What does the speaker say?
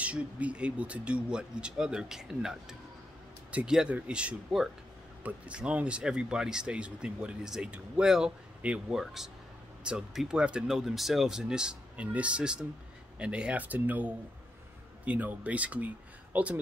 Should be able to do what each other cannot do. Together, it should work. But as long as everybody stays within what it is they do well, it works. So people have to know themselves in this system, and they have to know, basically, ultimately.